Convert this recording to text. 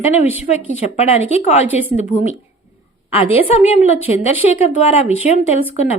వెంటనే విశ్వకి చెప్పడానికి కాల్ చేసింది భూమి. అదే సమయంలో చంద్రశేఖర్ ద్వారా విషయం తెలుసుకున్న.